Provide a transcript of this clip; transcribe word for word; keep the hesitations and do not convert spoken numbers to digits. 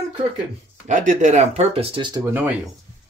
Crooked. I did that on purpose just to annoy you.